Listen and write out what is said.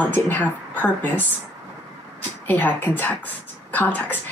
It didn't have purpose, it had context.